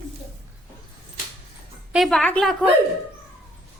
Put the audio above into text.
ಏ, ಬಾಗ್ಲಾಕು.